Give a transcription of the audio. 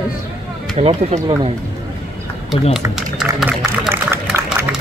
খেলোয়াড় তো সবগুলো নাই। কজন আছে?